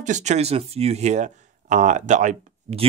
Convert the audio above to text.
I've just chosen a few here that I